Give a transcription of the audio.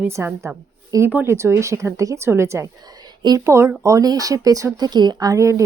আমি জানতাম। এই বলে জয়ী সেখান থেকে চলে যায়। এরপর অলি এসে পেছন থেকে আরিয়ানের।